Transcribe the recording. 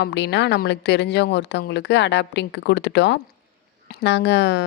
அப்படின்னா நம்மளுக்கு தெரிஞ்சவங்க ஒருத்தவங்களுக்கு அடாப்டிங்க்கு கொடுத்துட்டோம். நாங்கள்.